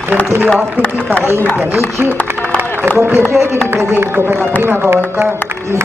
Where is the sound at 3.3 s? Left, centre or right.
Right.